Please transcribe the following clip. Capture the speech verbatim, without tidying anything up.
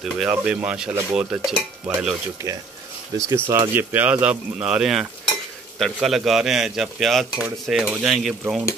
हुए अब ये माशाल्लाह बहुत अच्छे बॉयल हो चुके हैं। तो इसके साथ ये प्याज आप बना रहे हैं, तड़का लगा रहे हैं। जब प्याज थोड़े से हो जाएंगे ब्राउन।